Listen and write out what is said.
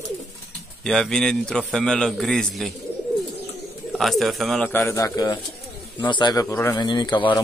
Ea vine dintr-o femelă grizzly. Asta e o femelă care, dacă nu o să aibă probleme nimic, va rămâne.